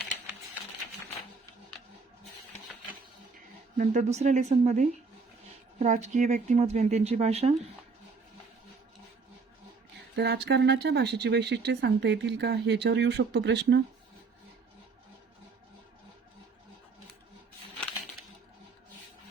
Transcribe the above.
नंतर दुसऱ्या लेसनमध्ये राजकीय व्यक्तिमत्व आणि त्यांची भाषा. तर राजकारणाच्या भाषेची वैशिष्ट्ये सांगता येतील का, ह्याच्यावर येऊ शकतो प्रश्न.